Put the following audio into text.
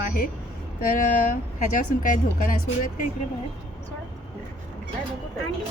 आहे. तर ह्याच्यापासून काही धोका नाही. सोडूयात का इकडे बाहेर?